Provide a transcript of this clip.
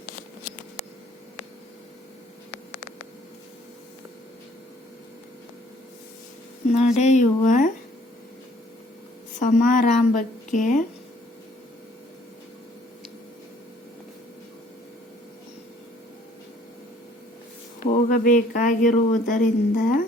ನಡೆಯುವ ಸಮಾರಂಭಕ್ಕೆ ಹೋಗಬೇಕಾಗಿರುವುದರಿಂದ.